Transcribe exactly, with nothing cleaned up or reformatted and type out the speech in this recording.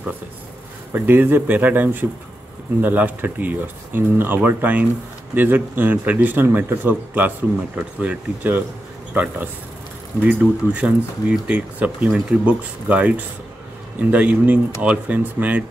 Process. But there is a paradigm shift in the last thirty years. In our time, there is a uh, traditional methods of classroom methods where teacher taught us. We do tuitions, we take supplementary books, guides. In the evening, all friends met.